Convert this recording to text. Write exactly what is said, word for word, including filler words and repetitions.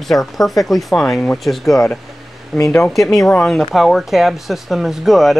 Are perfectly fine, which is good. I mean, don't get me wrong, the Powercab system is good.